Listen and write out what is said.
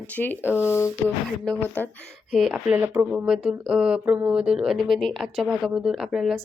भांडणं होतात हे आपल्याला प्रोमोमधून आणि आजच्या भागामधून आपल्याला.